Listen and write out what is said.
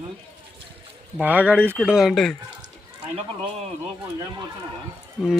బాగా అడిగించుకుంటుంది అంటే.